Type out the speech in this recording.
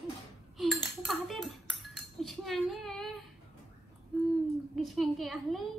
ប៉ះទៀតឆ្ងាញ់ណាវាឆ្ងាញ់គេអស់លី។